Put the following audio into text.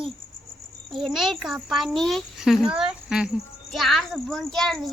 हे नाही का पाणी नळ, ते असं बंद केलं.